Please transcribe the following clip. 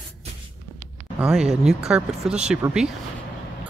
Oh yeah, new carpet for the Super Bee.